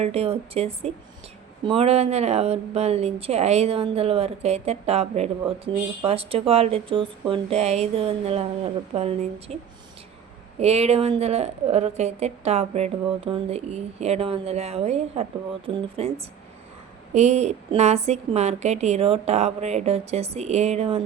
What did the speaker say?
Quality వచ్చేసి 350 రూపాయల నుంచి 500 వరకు అయితే టాప్ రేట్ పోతుంది. ఇంకా ఫస్ట్ క్వాలిటీ చూసుకుంటే 550 రూపాయల నుంచి 700 వరకు అయితే టాప్ రేట్ పోతుంది. 750 అటు పోతుంది ఫ్రెండ్స్. ఈ నాసిక్ మార్కెట్ ఈరోజు టాప్ రేట్ వచ్చేసి 700.